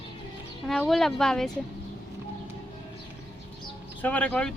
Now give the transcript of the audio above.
અને આ ગુલાબ વાવે છે. સવારે કોઈ.